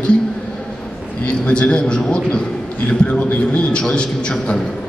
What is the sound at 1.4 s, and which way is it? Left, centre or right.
A man's voice, left.